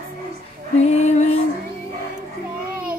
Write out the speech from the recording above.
We will.